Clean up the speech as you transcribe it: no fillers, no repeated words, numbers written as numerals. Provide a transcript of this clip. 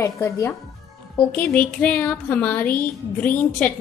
Add कर दिया। Okay, देख रहे हैं आप हमारी ग्रीन चटनी।